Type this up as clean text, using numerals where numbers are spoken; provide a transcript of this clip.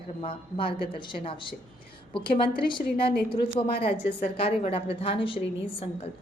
કાર્યક્રમમાં માર્ગદર્શન આપશે. મુખ્યમંત્રીશ્રીના નેતૃત્વમાં રાજ્ય સરકારે વડાપ્રધાનશ્રીની સંકલ્પ.